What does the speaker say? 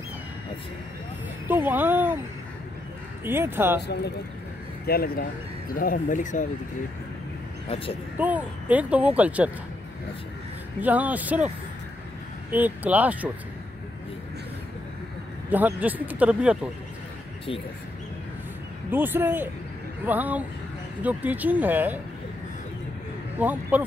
अच्छा। तो वहाँ ये था। क्या लग रहा जनाब मलिक साहब? अच्छा। तो एक तो वो कल्चर था। अच्छा। जहाँ सिर्फ एक क्लास जो थी, जहाँ जिसकी तरबियत होती थी। ठीक है। दूसरे वहाँ जो टीचिंग है वहाँ पर।